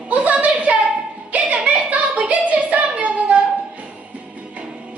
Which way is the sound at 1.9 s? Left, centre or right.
Right.